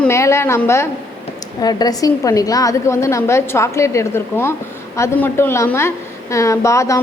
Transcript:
மேலே நம்ம ட்ரெஸ்ஸிங் பண்ணிக்கலாம். அதுக்கு வந்து நம்ம சாக்லேட் எடுத்திருக்கோம். அது மட்டும் இல்லாமல் பாதாம்.